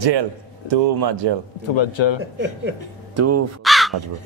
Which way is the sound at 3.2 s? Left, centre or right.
Right.